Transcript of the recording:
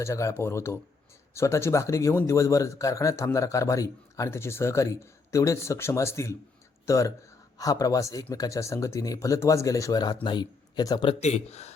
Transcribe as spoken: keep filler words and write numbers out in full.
गाळपावर होतो. स्वतःची भाकरी घेऊन दिवसभर कारखान्यात थांबणारा कारभारी आणि त्याचे सहकारी तेवढेच सक्षम असतील तर हा प्रवास एकमेकाच्या संगतीने फलत्वास गेल्याशिवाय राहत नाही, याचा प्रत्यय.